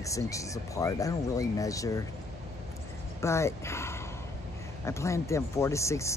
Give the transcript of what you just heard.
Inches apart. I don't really measure, but I planted them 4 to 6